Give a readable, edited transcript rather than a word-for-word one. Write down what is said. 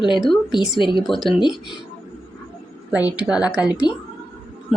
లేదు, పీస్ విరిగిపోతుంది. లైట్గా అలా కలిపి.